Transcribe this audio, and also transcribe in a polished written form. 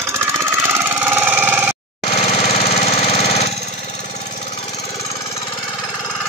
(no speech)